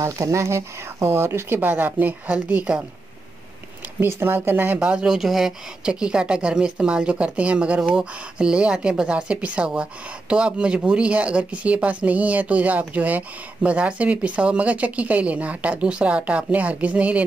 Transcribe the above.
करना है। और उसके बाद आपने हल्दी का भी इस्तेमाल करना है। बाज़ लोग जो है चक्की का आटा घर में इस्तेमाल जो करते हैं, मगर वो ले आते हैं बाज़ार से पिसा हुआ, तो अब मजबूरी है, अगर किसी के पास नहीं है तो आप जो है बाज़ार से भी पिसा हुआ, मगर चक्की का ही लेना आटा, दूसरा आटा आपने हरगिज़ नहीं लेना।